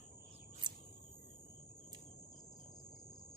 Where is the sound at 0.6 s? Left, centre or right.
Centre.